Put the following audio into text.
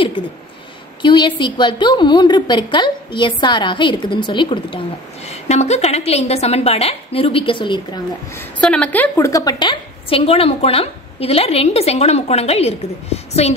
இருக்குது. QS equal to 3 பெருக்கல் SR ஆக இருக்குதுன்னு சொல்லி கொடுத்துட்டாங்க. நமக்கு கணக்குல இந்த சமன்பாடை நிரூபிக்க சொல்லியிருக்கிறாங்க. ஸோ நமக்கு கொடுக்கப்பட்ட செங்கோண முக்கோணம், இதுல 2 செங்கோண முக்கோணங்கள் இருக்குது. ஸோ இந்த